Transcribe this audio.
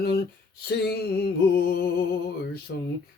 식물성.